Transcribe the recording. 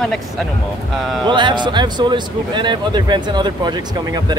Next ano mo? Well, I have Solar Scoop and I have other events and other projects coming up that